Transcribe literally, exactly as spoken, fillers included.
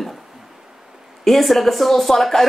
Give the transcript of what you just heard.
ይሄን ስለገሰጸው እሷ ለካ።